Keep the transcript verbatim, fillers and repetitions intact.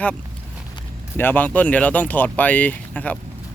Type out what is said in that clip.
ครับ เดี๋ยวบางต้นเดี๋ยวเราต้องถอดไปนะครับ